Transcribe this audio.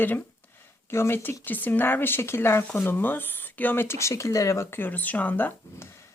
Geometrik cisimler ve şekiller konumuz. Geometrik şekillere bakıyoruz şu anda.